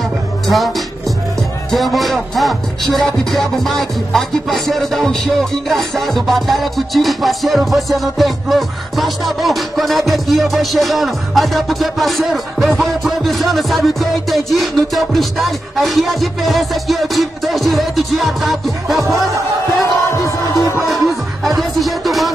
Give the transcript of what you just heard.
Demorou, Shrek pega o mic, aqui parceiro dá um show engraçado. Batalha contigo, parceiro, você não tem flow. Mas tá bom, como é que aqui eu vou chegando? Até porque, parceiro, eu vou improvisando. Sabe o que eu entendi no teu freestyle? É que a diferença é que eu tive dois direitos de ataque. É foda, pega a visão do improviso. É desse jeito, mano.